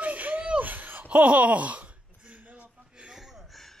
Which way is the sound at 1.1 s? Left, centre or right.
Right.